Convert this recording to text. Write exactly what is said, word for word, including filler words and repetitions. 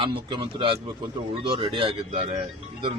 ಮುಖ್ಯಮಂತ್ರಿ ಆಗ್ಬೇಕು ಅಂತ ಉಳಿದೋರು ರೆಡಿ ಆಗಿದ್ದಾರೆ. ಇದರ.